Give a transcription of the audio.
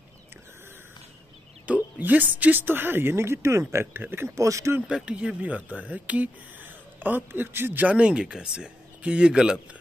तो ये चीज़ तो है, ये नेगेटिव इम्पैक्ट है, लेकिन पॉजिटिव इम्पैक्ट ये भी आता है कि आप एक चीज़ जानेंगे कैसे कि ये गलत है।